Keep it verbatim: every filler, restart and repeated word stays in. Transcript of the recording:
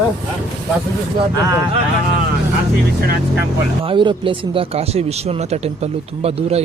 Kashi Vishwanath temple. ನಾವಿರೋ ಪ್ಲೇಸಿಂದ Kashi Vishwanath temple ತುಂಬಾ ದೂರ.